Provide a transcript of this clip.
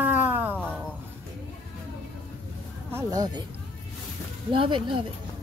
Wow. I love it. Love it, love it.